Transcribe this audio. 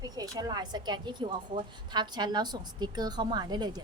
พลิเคชัน Line สแกนที่ QR code ทักแชทแล้วส่งสติกเกอร์เข้ามาได้เลยเดี๋ยว